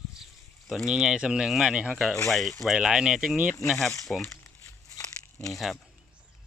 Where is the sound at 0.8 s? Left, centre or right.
Centre.